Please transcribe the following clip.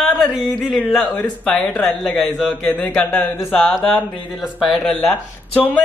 രീതിയിലുള്ള ഒരു സ്പൈഡർ അല്ല ഗൈസ്. ഓക്കെ, ഇത് കണ്ടാൽ ഇത് സാധാരണ രീതിയിലുള്ള സ്പൈഡർ അല്ല. ചുമ.